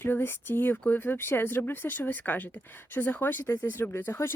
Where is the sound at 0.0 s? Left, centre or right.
Left.